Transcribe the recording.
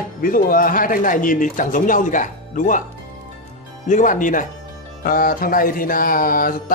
Ví dụ hai thanh này nhìn thì chẳng giống nhau gì cả, đúng không ạ? Nhưng các bạn nhìn này, thằng này thì là.